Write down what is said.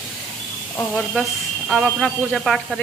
और बस अब अपना पूजा पाठ करें।